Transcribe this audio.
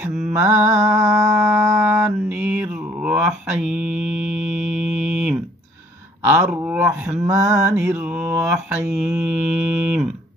রহমানির রহিম, আর রহমানির রহিম।